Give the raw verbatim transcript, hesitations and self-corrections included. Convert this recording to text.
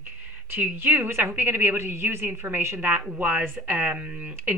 to use, I hope you're gonna be able to use the information that was um, in.